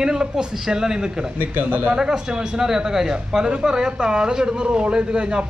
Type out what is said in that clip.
ഇങ്ങനെയുള്ള പൊസിഷനിലാണ് ഈ നിൽക്കണത്. നിൽക്കുന്നത്. പല കസ്റ്റമേഴ്സിനും അറിയാത്ത കാര്യമാണ്. പലരും പറയാ താഴെ കിടന്ന് റോൾ ചെയ്ത് കഴിഞ്ഞാൽ.